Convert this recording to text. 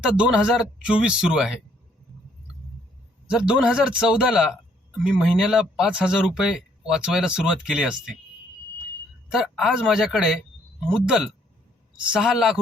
आता 2024 सुरू आहे. जर 2014ला मी महिन्याला 5,000 रुपये वाचवायला सुरुवात केली असती, तर आज माझ्याकडे मुद्दल 6 लाख.